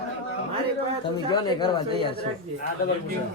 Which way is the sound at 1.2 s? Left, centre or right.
Centre.